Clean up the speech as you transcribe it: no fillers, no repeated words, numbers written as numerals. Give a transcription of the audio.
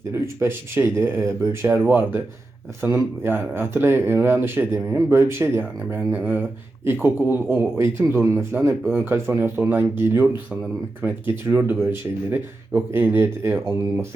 3-5 bir şeydi. Böyle bir şeyler vardı. Sanırım yani hatırlayamıyorum, şey demeyeyim. Böyle bir şeydi yani. Yani ilkokul o eğitim zorunlu falan hep Kaliforniya sonundan geliyordu sanırım. Hükümet getiriyordu böyle şeyleri. Yok ehliyet alınması.